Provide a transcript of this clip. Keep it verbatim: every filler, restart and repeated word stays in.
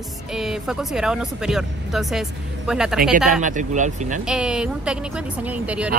Eh, fue considerado no superior. Entonces, pues la tarjeta... ¿En qué te has matriculado al final? Eh, un técnico en diseño de interiores.